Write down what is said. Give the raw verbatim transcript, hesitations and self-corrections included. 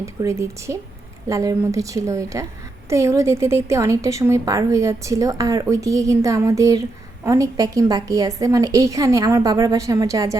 করে দিচ্ছি, লালের মধ্যে ছিল এটা। তো এগুলো দেখতে দেখতে অনেকটা সময় পার হয়ে যাচ্ছিল। আর ওইদিকে কিন্তু আমাদের অনেক প্যাকিং বাকি আছে, মানে এইখানে আমার বাবার বাসায় আমার যা যা।